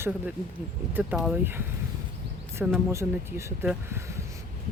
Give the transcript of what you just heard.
Деталей. Це не може не тішити.